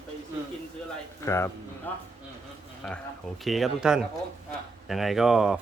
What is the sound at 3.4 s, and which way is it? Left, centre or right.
Speech, centre.